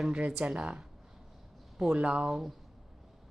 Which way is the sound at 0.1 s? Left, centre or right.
Right.